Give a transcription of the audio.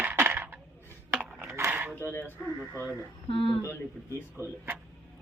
ఫోటోలు వేసుకో కాదు, ఫోటోలు ఇప్పుడు తీసుకోవాలి.